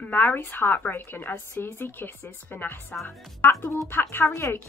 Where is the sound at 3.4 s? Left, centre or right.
Left.